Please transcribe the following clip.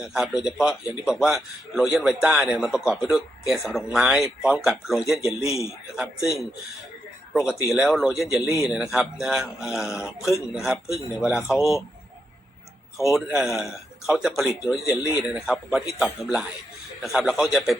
นะครับ โดยเฉพาะอย่างที่บอกว่าโรเยนไวต้าเนี่ยมันประกอบไปด้วยเกสรดอกไม้พร้อมกับโรเยนเยลลี่นะครับ ซึ่ง ปกติแล้วโรเยนเยลลี่เนี่ยนะครับนะ ผึ้งนะครับผึ้งเนี่ยเวลาเขาจะผลิตโรเยนเยลลี่เนี่ยนะครับไว้ที่ต่อมน้ำลายนะครับ แล้วเขาจะไป